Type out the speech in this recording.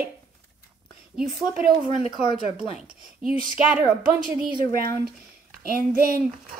You flip it over and the cards are blank. You scatter a bunch of these around, and then